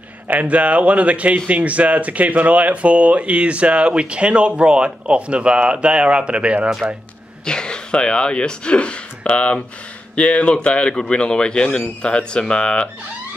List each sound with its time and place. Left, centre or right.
0.3 s speech: right
7.4 s speech: left